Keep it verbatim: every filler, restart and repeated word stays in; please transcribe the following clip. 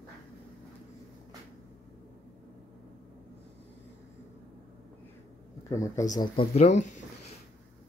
A cama casal padrão.